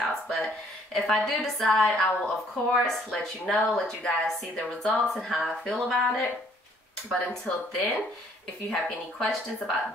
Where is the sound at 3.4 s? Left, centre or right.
Centre.